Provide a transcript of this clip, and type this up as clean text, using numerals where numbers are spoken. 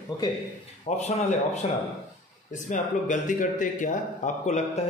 Okay, optional है, optional. इसमें आप लोग गलती करते हैं क्या, आपको लगता है।